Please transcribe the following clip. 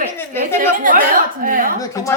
애들이 좋아할 것 같은데요? 네, 괜찮.